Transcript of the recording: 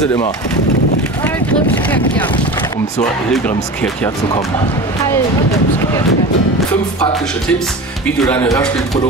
Immer. Hallgrímskirkja. Um zur Hallgrímskirkja zu kommen. Hallgrímskirkja. 5 praktische Tipps, wie du deine Hörspielproduktion